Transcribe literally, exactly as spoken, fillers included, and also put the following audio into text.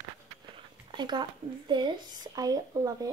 I got this. I love it.